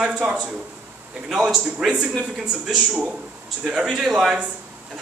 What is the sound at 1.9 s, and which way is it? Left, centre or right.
Speech, centre.